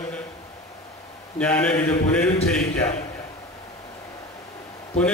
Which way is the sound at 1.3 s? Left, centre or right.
Centre.